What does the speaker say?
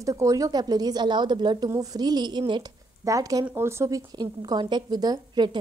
The choriocapillaries allow the blood to move freely in it, that can also be in contact with the retina.